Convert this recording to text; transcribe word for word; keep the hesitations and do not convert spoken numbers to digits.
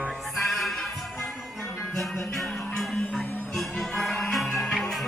Sáng gần gần.